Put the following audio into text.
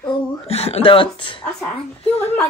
دوت.